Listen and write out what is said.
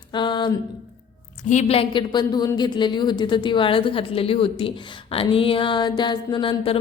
ही blanket पण धुवून घेतलेली होती, तर ती वाळत घातलेली होती. आणि त्यानंतर.